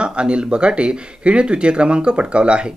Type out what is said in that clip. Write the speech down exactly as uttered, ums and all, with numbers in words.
अनिल बगाटे हिने द्वितीय क्रमांक पटकावला आहे.